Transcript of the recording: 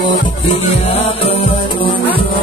Dia.